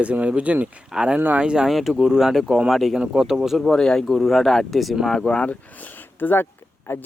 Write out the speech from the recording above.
মানে বুঝছেন? আর I যাই একটু গরুর হাটে কম হাটে, কেন কত বছর পরে আই গরুর হাটে আটতেছি মা গো। আর তো যাক। আজ।